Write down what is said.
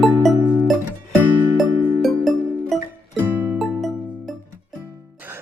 (no speech)